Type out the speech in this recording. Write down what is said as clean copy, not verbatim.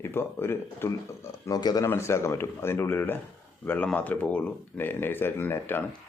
ഇപ്പോൾ ഒരു തുള്ളി നോക്കിയാൽ തന്നെ മനസ്സിലാക്കാൻ പറ്റും, അതിന്റെ ഉള്ളിലൂടെ വെള്ളം മാത്രമേ പോവുള്ളൂ. നൈസായിട്ടുള്ള നെറ്റാണ്.